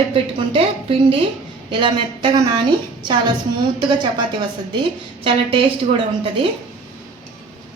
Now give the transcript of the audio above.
పెట్టుకుంటే పిండి ఇలా మెత్తగా నాని చాలా స్మూత్గా చపాతీ వస్తుంది, చాలా టేస్ట్ కూడా ఉంటుంది.